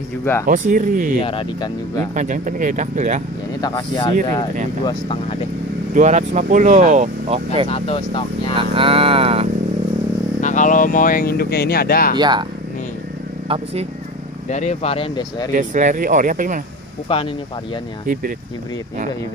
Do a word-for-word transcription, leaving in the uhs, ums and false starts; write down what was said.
Juga. Oh, sirih. Iya, radikan juga. Ini panjangnya tapi kayak dakil ya. Ya, ini tak kasih harga di dua setengah deh. dua ratus lima puluh. Oke. Satu stoknya. Ah. Nah, kalau mau yang induknya ini ada. Iya. Nih. Apa sih? Dari varian Desleri. Desleri ori apa gimana? Bukan, ini variannya. Hibrid. Hibrid. Ini udah hibrid.